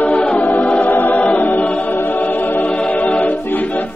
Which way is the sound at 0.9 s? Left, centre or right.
Left.